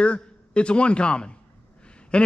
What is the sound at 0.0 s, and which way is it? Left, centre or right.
A man's voice, left.